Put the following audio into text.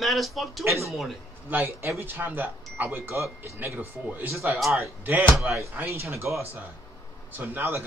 Mad as fuck too in the morning. Like every time that I wake up, it's -4. It's just like, all right, damn, like I ain't trying to go outside. So now like.